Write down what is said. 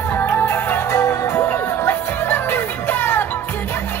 Let's turn the music up. 두렵지.